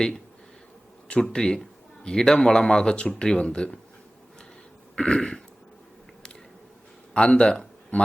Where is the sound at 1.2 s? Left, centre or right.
Centre.